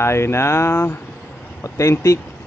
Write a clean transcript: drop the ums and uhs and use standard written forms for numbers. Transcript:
Tayo na authentic.